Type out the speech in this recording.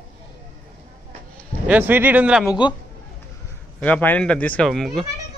ఏ sweet ఈడు ఉందిరా ముగ్గు, ఇక పైన ఉంటుంది తీసుకో ముగ్గు.